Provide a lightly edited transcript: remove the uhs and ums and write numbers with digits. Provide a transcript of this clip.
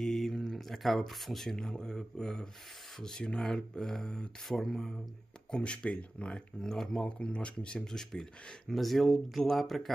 Acaba por funcionar de forma como espelho, não é? Normal como nós conhecemos o espelho. Mas ele de lá para cá.